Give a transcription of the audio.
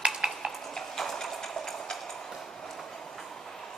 (no speech)